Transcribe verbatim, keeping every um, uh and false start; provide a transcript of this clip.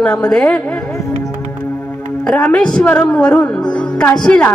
मध्ये रामेश्वरम वरून काशीला.